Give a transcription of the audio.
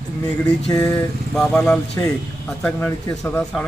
निगडीचे बाबालाल शेख, अचकनळीचे सदा साळुंखे.